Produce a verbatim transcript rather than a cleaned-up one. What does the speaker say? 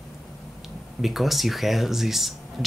Because you have this.